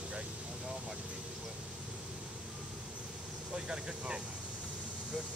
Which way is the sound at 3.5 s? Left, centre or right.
Right.